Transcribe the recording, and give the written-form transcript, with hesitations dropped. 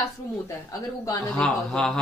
Classroom होता है, अगर वो गाना देखा हो तो।